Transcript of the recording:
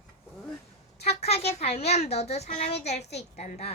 착하게 살면 너도 사람이 될 수 있단다.